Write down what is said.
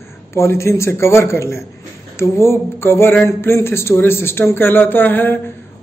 Polythene से cover कर लें, तो वो cover and plinth storage system कहलाता है।